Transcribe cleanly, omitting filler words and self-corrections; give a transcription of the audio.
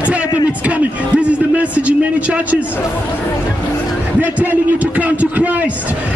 Tell them it's coming. This is the message in many churches. They're telling you to come to Christ.